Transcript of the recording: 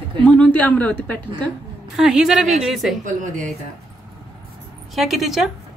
म्हणून ती अमरावती पॅटर्न का? हा, ही जरा वेगळीच आहे. सिम्पल मध्ये आहे का? ह्या कितीच्या?